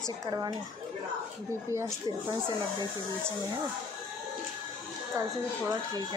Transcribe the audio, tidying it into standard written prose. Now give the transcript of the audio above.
Check करवाने। BP आज 53 से 90 के बीच में है, कल से तो थोड़ा ठीक है।